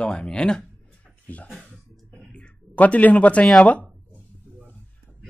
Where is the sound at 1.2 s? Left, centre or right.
Left.